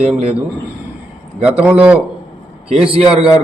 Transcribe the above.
ఏం లేదు. గతంలో కేసీఆర్ గారు.